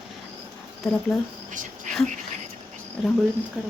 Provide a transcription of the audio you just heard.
तर आपलं रांगोळी काढा.